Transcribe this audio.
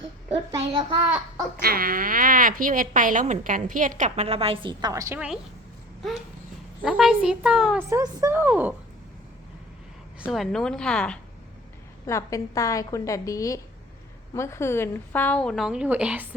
รถไปแล้วก็โอเค พี่เอสไปแล้วเหมือนกัน พี่เอสกลับมาระบายสีต่อใช่ไหม ระบายสีต่อสู้ๆ ส่วนนู่นค่ะ หลับเป็นตายคุณ daddy เมื่อคืนเฝ้าน้อง US.